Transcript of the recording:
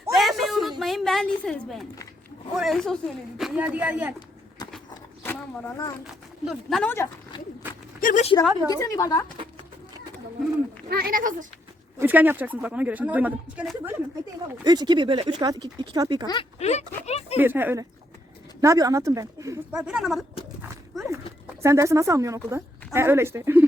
Beğenmeyi unutmayın. Beğendiyseniz beğenin. O en son söyledik. Hadi gel gel. Anam var anam. Dur. Lan ne olacak? Gel buraya şirin abi ya. Getirin bir bardağı. Ha, Enes hazır. Üçgen yapacaksınız bak ona göre şimdi duymadım. Üçgen böyle mi? Bekle bu. 3, 2, 1 böyle. 3 kat, 2, 2 kat, 1 kat. 1 he öyle. Ne yapıyor anlattım ben. Ben anlamadım. Böyle mi? Sen dersi nasıl anlıyorsun okulda? He öyle işte.